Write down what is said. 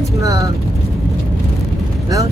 Una. No?